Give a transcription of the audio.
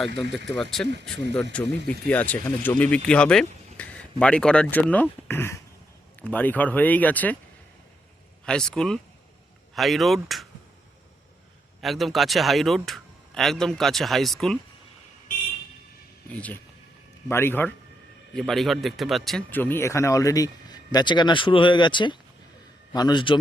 একদম দেখতে পাচ্ছেন সুন্দর জমি বিক্রি আছে। এখানে জমি বিক্রি হবে বাড়ি করার জন্য। বাড়িঘর হয়েই গেছে। High school, high road, একদম কাছে হাই রোড, একদম কাছে হাই স্কুল। এই যে বাড়িঘর, যে বাড়িঘর দেখতে পাচ্ছেন, জমি এখানে অলরেডি বেচাকেনা শুরু হয়ে গেছে। মানুষ জমি।